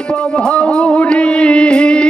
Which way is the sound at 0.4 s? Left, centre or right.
Centre.